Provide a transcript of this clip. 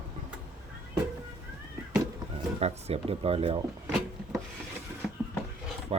ปลั๊กเสียบเรียบร้อยแล้ว